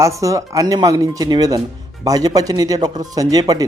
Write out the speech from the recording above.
यासह अन्य मागणींचे निवेदन भाजपाचे नेते डॉक्टर संजय पाटील.